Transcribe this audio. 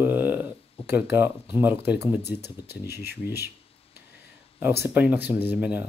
Auquel cas Maroc Telecom تزيد تهبط تاني شي شويش. Alors c'est pas une action اللي زعما.